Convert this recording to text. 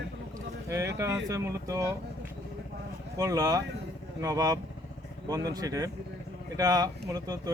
এটা হচ্ছে মূলত করলা নবাব বন্ধন সিডের। এটা মূলত।